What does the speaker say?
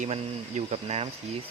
มันอยู่กับน้ำสี